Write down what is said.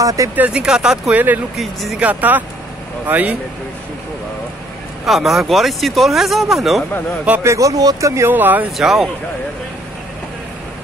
Tem que ter desengatado com ele, ele não quis desengatar. Aí. Meteu o extintor lá, ó. Ah, mas agora extintor não resolve mais não. Mas não, agora... Ó, pegou no outro caminhão lá, já, ó. Já era.